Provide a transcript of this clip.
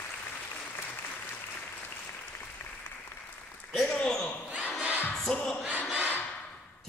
笑顔のその。